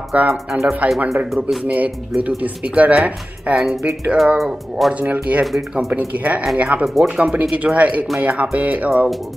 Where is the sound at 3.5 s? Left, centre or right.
Centre.